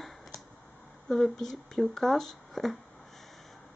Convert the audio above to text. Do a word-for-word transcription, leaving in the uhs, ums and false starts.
Nowy pi- piłkarz.